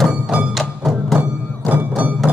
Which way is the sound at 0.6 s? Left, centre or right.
Centre.